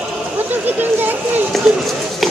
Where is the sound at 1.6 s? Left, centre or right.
Centre.